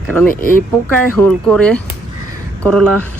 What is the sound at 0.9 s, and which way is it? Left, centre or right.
Speech, centre.